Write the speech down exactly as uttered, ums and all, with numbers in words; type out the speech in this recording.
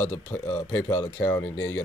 Other uh, PayPal account, and then you